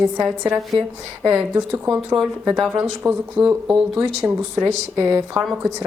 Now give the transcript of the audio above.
Cinsel terapi, dürtü kontrol ve davranış bozukluğu olduğu için bu süreç farmakoterapi.